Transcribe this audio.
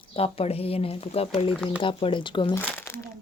કાપડ હે, એને હાટું કાપડ લીધું, એને કાપડ જ ગમે.